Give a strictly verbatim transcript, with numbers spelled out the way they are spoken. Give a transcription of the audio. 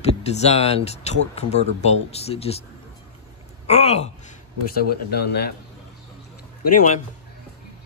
Designed torque converter bolts that just, ugh, wish they wouldn't have done that. But anyway.